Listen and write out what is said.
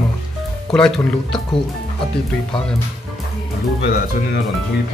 Khulai thun luh tak khu a tih tui phang em? A lu velah chuanin a rawn hmui.